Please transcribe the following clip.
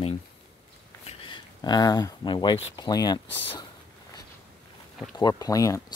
My wife's plants. Her poor plants.